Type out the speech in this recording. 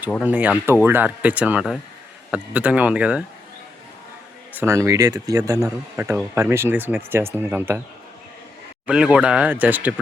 చూడండి, అంత old architecture అనమాట. అద్భుతంగా ఉంది కదా. సో నన్ను వీడియో అయితే తీయొద్దన్నారు, బట్ పర్మిషన్ తీసుకుని అయితే చేస్తున్నాను ఇదంతా. టెంపుల్ని కూడా జస్ట్ ఇప్పుడు.